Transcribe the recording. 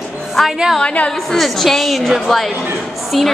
I know. This is a change of like scenery.